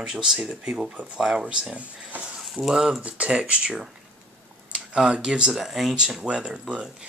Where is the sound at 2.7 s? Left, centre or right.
Centre.